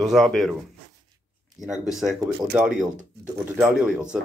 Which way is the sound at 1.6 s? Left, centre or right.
Centre.